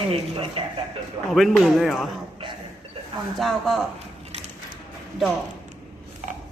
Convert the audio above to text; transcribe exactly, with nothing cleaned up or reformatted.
อ๋อเป็นหมื่นเลยเหรอ บางเจ้าก็ ดอก